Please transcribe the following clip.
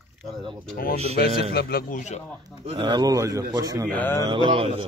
Tamamdır, vəziyyətlə belə qoyacaq. Əla olacaq, başına da. Əla olacaq.